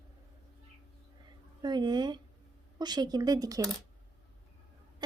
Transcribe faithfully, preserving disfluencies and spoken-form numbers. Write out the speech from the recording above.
Böyle bu şekilde dikelim.